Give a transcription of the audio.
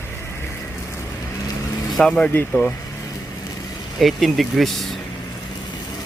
Summer dito, 18 degrees.